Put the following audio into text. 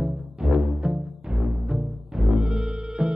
(no speech)